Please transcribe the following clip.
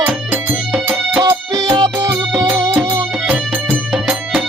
Papiya Bulbul.